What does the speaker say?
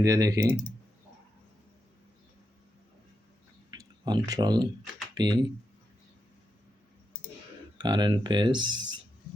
দিয়ে দেখি, Control P, current page.